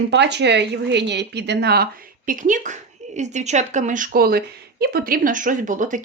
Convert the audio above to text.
Тим паче Євгенія піде на пікнік з дівчатками з школи, і потрібно щось було таке.